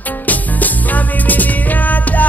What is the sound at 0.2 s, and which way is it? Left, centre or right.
Music, left.